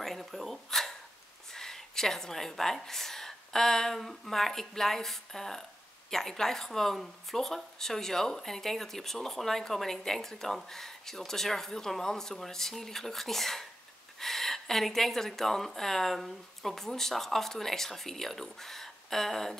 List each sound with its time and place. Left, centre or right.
0.0 s a woman's voice: centre